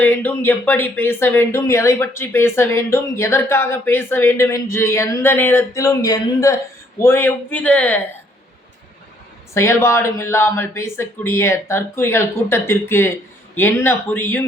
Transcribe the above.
வேண்டும், எப்படி பேச வேண்டும், எதை பற்றி பேச வேண்டும், எதற்காக பேச வேண்டும் என்று எந்த நேரத்திலும் எவ்வித செயல்பாடும் இல்லாமல் பேசக்கூடிய தற்குறிகள் கூட்டத்திற்கு என்ன புரியும்?